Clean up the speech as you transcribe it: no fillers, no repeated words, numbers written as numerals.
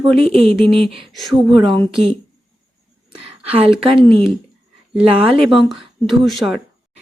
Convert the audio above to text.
বলি এই দিনে শুভ রং কি? হালকা নীল, লাল এবং ধূসর।